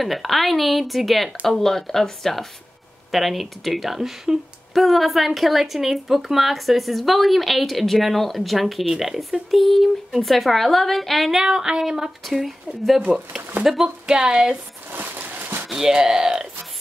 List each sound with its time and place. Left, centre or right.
0.0 s speech: centre
9.5 s speech: centre
11.4 s speech: centre
13.8 s speech: right
14.9 s a sound: right
15.7 s speech: centre